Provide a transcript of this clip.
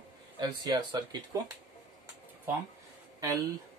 LCR सर्किटको firm. L.